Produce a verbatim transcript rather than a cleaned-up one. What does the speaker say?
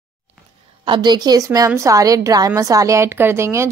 अब देखिए इसमें हम सारे ड्राई मसाले ऐड कर देंगे।